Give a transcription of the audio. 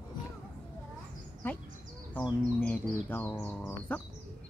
はい、トンネルどうぞ。